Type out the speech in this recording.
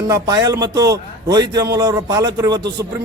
ಪಾಯಲ್ ಮತ್ತು ರೋಹಿತ್ ವೇಮುಲ ಅವರ ಪಾಲಕರು ಇವತ್ತು ಸುಪ್ರೀಂ.